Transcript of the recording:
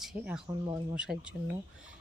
এখন বরমশাইয়ের জন্য।